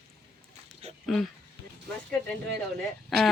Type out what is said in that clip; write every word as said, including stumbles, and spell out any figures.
ம். மஸ்கட் ரெண்டு ரூபாயில ஒன்று.